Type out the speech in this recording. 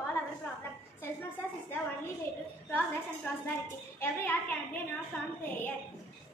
All our problems. Self-massage is the only way to progress and prosperity. Every heart can be an art from prayer.